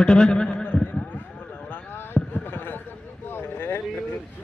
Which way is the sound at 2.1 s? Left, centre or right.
Left.